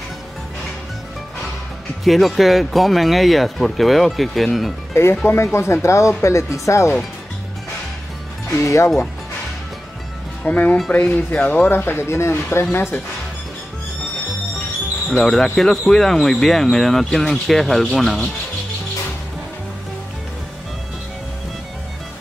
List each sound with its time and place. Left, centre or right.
2.0 s speech: centre
5.2 s speech: left
8.5 s speech: left
10.4 s speech: centre; by 12.6 s left
15.0 s speech: centre